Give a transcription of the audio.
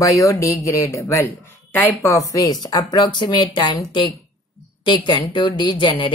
Biodegradable. Type of waste. Approximate time taken to degenerate.